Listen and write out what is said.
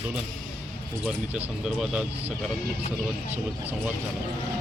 आंदोलन उभारणीच्या संदर्भात आज सकारात्मक सर्वांसोबत संवाद झाला.